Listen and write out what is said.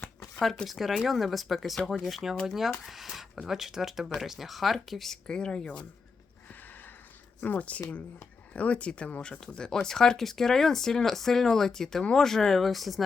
Харківський район, небезпеки сьогоднішнього дня по 24 березня. Харківський район. Емоційні. Летіти може туди. Ось Харківський район сильно, сильно летіти може. Ви всі знаєте.